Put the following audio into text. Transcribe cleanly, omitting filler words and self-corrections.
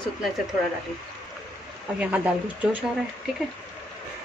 उतना इसे थोड़ा डालिए। और यहाँ दाल गोश्त जोश आ रहा है, ठीक है।